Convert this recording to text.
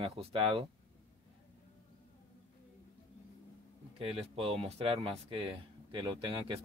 Ajustado. Que les puedo mostrar más que lo tengan que